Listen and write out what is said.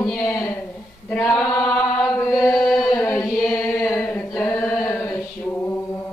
Dragă iertăciune.